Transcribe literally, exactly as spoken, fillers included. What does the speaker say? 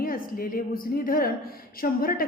असलेले उजनी धरण शंभर टक्के.